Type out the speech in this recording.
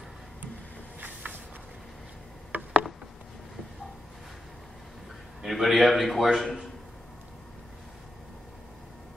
Anybody have any questions?